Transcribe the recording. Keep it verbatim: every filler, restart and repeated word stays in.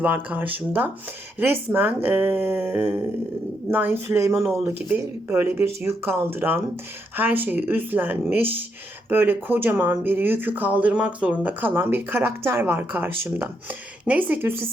Var karşımda. Resmen e, Naim Süleymanoğlu gibi böyle bir yük kaldıran, her şeyi üstlenmiş, böyle kocaman bir yükü kaldırmak zorunda kalan bir karakter var karşımda. Neyse ki.